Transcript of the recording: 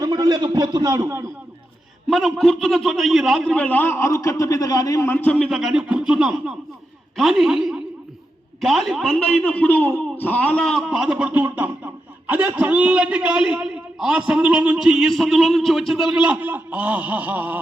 లేకపోతున్నాడు. మనం కూర్చున్న చోట ఈ రాత్రి వేళ అరుకట్ట మీద కానీ మంచం మీద కానీ కూర్చున్నాం. కానీ గాలి బంద్ అయినప్పుడు చాలా బాధపడుతూ ఉంటాం. అదే చల్లటి గాలి ఆ సందులో నుంచి ఈ సందులో నుంచి వచ్చేదలగల ఆహాహా.